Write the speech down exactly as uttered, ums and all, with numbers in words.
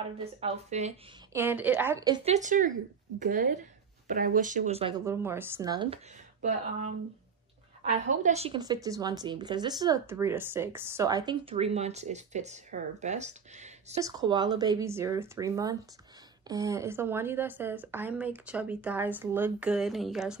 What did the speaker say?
Out of this outfit, and it it fits her good, but I wish it was like a little more snug. But um, I hope that she can fit this onesie because this is a three to six, so I think three months it fits her best. So this Koala Baby zero to three months, and it's a onesie that says I make chubby thighs look good, and you guys